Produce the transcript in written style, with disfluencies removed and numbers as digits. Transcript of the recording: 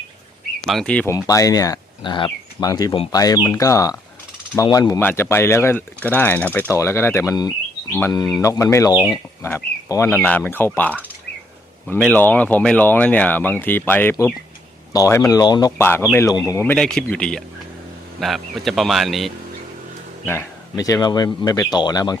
บางทีผมไปเนี่ยนะครับ บางทีผมไปมันก็ บางวันผมอาจจะไปแล้วก็ได้นะครับไปต่อแล้วก็ได้แต่มันนกมันไม่ร้องนะครับ เพราะว่านานๆมันเข้าป่า มันไม่ร้องแล้วพอไม่ร้องแล้วเนี่ย บางทีไปปุ๊บ ต่อให้มันร้องนกป่าก็ไม่ลง ผมก็ไม่ได้คลิปอยู่ดีอะนะครับก็จะประมาณนี้ นะไม่ใช่ว่าไม่ไปต่อนะบาง